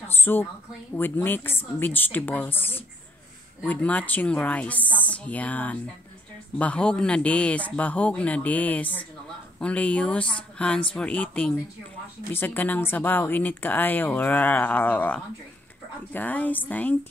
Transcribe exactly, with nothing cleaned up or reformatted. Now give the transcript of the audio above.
Soup with mixed vegetables with matching rice. Yan. Bahog na des, bahog na des. Only use hands for eating. Bisag kanang sabaw, init kaayo. Guys, thank